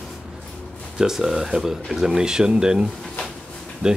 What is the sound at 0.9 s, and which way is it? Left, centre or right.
Speech, centre.